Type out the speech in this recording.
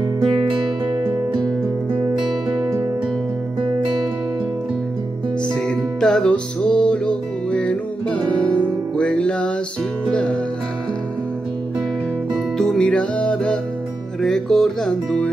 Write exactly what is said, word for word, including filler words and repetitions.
Sentado solo en un banco en la ciudad, con tu mirada recordando.